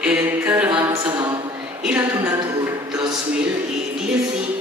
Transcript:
El Caravan Salon y la Tour 2010.